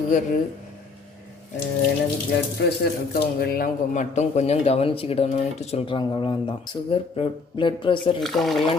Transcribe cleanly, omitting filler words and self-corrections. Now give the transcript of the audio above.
Sugar, எனக்கு blood pressure இருக்கவங்க எல்லாம் மட்டும் கொஞ்சம் கவனிச்சுக்கிடணுன்ட்டு சொல்கிறாங்க, அவ்வளோதான். Sugar, blood pressure இருக்கவங்கெல்லாம்.